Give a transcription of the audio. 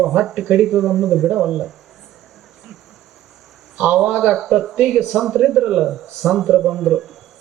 ಹೊಟ್ಟೆ ಕಡಿತದ ಅನ್ನೋದು ಬಿಡವಲ್ಲ. ಆವಾಗ ಅಟ್ಟೊತ್ತಿಗೆ ಸಂತರಿದ್ರಲ್ಲ, ಸಂತರು ಬಂದರು.